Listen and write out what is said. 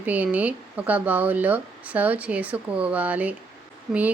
రెసిపీని ఒక బౌల్లో సర్వ్ చేసుకోవాలి. మీ.